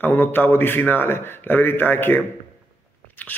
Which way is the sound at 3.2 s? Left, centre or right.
Left.